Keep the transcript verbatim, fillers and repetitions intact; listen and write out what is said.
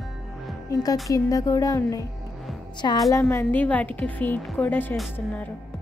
ఇంకా కింద కూడా ఉన్నాయి. చాలామంది వాటికి ఫీడ్ కూడా చేస్తున్నారు.